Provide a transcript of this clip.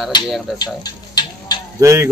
జై వెంకటేశ్వర. జై.